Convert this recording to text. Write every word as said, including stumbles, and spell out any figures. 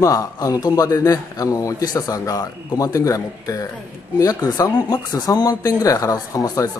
まあ、あのトンバでね、あの池下さんがごまんてんぐらい持って、はい、約さんマックスさんまんてんぐらいはまされてた。